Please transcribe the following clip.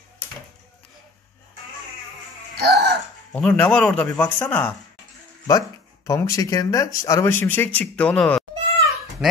Onur ne var orada bir baksana. Bak pamuk şekerinden araba şimşek çıktı Onur. Ne?